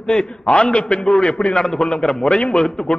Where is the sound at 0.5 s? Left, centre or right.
Left.